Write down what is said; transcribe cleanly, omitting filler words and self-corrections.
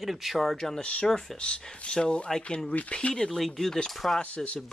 Charge on the surface. So I can repeatedly do this process of